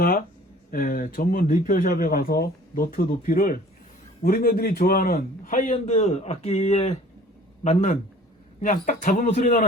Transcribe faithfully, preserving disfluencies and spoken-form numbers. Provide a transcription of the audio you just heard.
예, 전문 repair shop에 가서 너트 높이를 우리네들이 좋아하는 하이엔드 악기에 맞는 그냥 딱 잡으면 소리 나는.